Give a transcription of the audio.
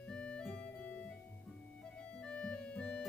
(no speech)